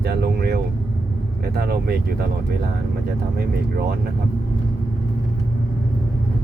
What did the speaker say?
จะลงเร็ว แต่ถ้าเราเบรกอยู่ตลอดเวลา มันจะทำให้เบรกร้อนนะครับ